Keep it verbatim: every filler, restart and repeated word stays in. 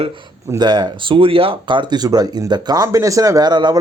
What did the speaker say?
இந்த சூர்யா, கார்த்திக் சுப்புராஜ் இந்த காம்பினேஷனை வேற லெவல்.